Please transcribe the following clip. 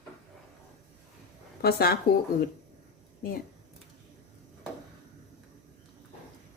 ภาษาคูอืด เนี่ย